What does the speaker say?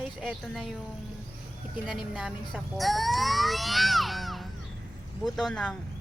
Guys, eto na yung itinanim namin sa coco peat na mga buto ng